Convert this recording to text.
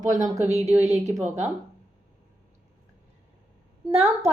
അപ്പോൾ നമുക്ക് വീഡിയോയിലേക്ക് പോകാം. നാം.